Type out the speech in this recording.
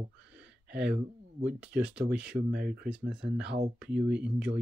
Just to wish you a Merry Christmas and hope you enjoy.